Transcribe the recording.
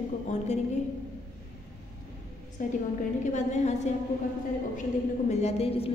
को ऑन करेंगे। Setting on करने के बाद में यहाँ से आपको काफ़ी सारे ऑप्शन देखने को मिल जाते हैं, जिसमें।